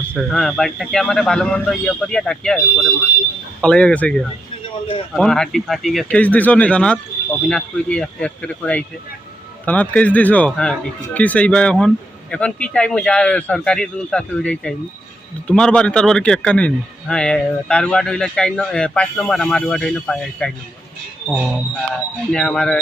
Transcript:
হ্যাঁ, বাড়ি থেকে আমার ভালো মন্দ ইয়ে করিয়া ডাকিয়া এরপরে মারছে। পালাইয়া গেছে গিয়া। আমার হাড্ডি ফাটি গেছে। কেস দিছো নি থানাত? অবিনাশ করি এক্সরে করাইছে। থানাত কেস দিছো? হ্যাঁ, দিছি। কি চাইবা এখন? এখন কি চাইমু, যা সরকারি রুলস আছে ওইটাই চাইমু। তোমার বাড়ি তার বাড়ি কি একখানেই নি? হ্যাঁ, তার ওয়ার্ড হইলো 5 নম্বর, আমার ওয়ার্ড হইলো 4 নম্বর। ও। আর আমার।